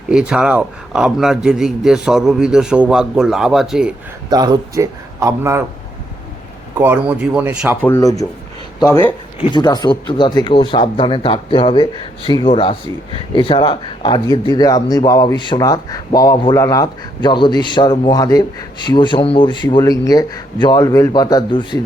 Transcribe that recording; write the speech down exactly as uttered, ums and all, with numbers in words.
এছাড়াও আপনার যে দিক দিয়ে সর্ববিধ সৌভাগ্য লাভ আছে তা হচ্ছে আপনার কর্মজীবনে সাফল্য যোগ। তবে কিছুটা শত্রুতা থেকেও সাবধানে থাকতে হবে সিংহ রাশি। এছাড়া আজকের দিনে আপনি বাবা বিশ্বনাথ, বাবা ভোলানাথ, জগদীশ্বর মহাদেব, শিবশম্ভুর শিবলিঙ্গে জল, বেলপাতা, তুলসী।